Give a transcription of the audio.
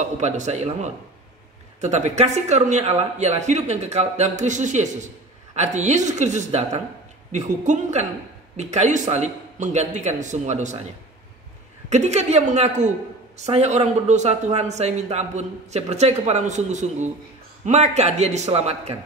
Upah dosa ialah maut. Tetapi kasih karunia Allah ialah hidup yang kekal dalam Kristus Yesus. Artinya Yesus Kristus datang, dihukumkan di kayu salib, menggantikan semua dosanya. Ketika dia mengaku, saya orang berdosa Tuhan, saya minta ampun, saya percaya kepadamu sungguh-sungguh, maka dia diselamatkan.